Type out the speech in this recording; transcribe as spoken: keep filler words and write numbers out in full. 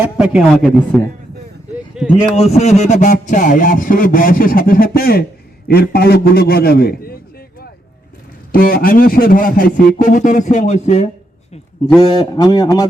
এক পাখি আমাকে দিছে, দিয়ে বলছে যে এটা বাচ্চা, এ আসলে বয়সের সাথে সাথে এর পালকগুলো গজাবে। তো আমিও সে ধরা খাইছি। কবুতরও সেম হয়েছে যে আমি আমার।